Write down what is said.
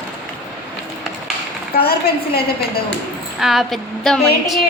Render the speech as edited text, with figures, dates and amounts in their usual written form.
Colour pencil అయితే పెద్దగా ఉంది. పెద్ద మంచి.